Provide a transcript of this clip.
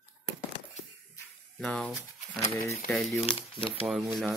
Now I will tell you the formula.